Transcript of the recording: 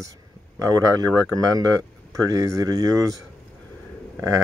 I would highly recommend it. Pretty easy to use.